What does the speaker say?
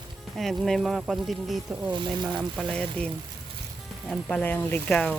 And may mga kwan din dito, oh, may mga ampalaya din. May ampalayang ligaw.